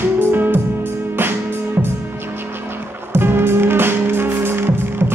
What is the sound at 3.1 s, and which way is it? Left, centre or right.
Music, right.